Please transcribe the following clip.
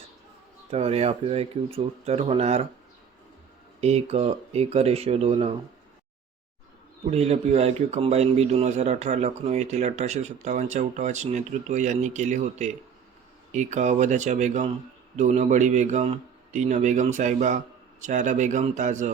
तर या PYQचं उत्तर होणार 1, 1:2. पुढील PYQ combine बी 2018. लखनौ येथील 1857च्या उठावाचे नेतृत्व यांनी केले होते. 1 अवधच्या बेगम, 2 बडी बेगम, 3 बेगम साहिबा, 4 बेगम ताज.